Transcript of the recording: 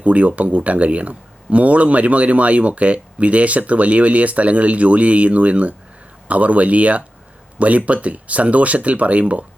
കൂടി ഒപ്പം കൂട്ടാൻ കഴിയണം. മോളും മരുമകനുമായുമൊക്കെ വിദേശത്ത് വലിയ വലിയ സ്ഥലങ്ങളിൽ ജോലി ചെയ്യുന്നു എന്ന് അവർ വലിയ വലിപ്പത്തിൽ സന്തോഷത്തിൽ പറയുമ്പോൾ.